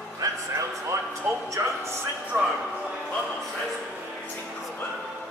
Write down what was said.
That sounds like Tom Jones syndrome. Bundle says, is it common?